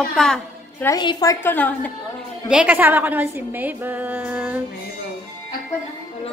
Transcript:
Pa. Grabe effort ko, no? Hindi, kasama ko naman si Mabel.